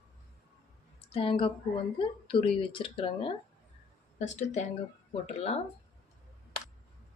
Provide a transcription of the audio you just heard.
தேங்காய் பூ வந்து துருவி வச்சுருக்குறேங்க. ஃபஸ்ட்டு தேங்காய் பூ போட்டுடலாம்.